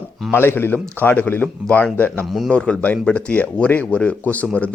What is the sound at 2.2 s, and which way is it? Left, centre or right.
Speech, centre.